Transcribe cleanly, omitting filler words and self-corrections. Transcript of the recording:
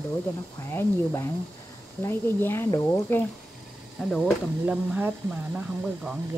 Đũa cho nó khỏe. Nhiều bạn lấy cái giá đũa cái nó đũa tùm lum hết mà nó không có gọn gàng.